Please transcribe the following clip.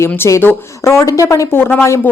ചെയ്തു. റോഡിന്റെ പണി പൂർണ്ണമായും.